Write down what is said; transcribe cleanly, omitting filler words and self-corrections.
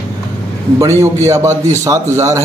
बणियों की आबादी 7000।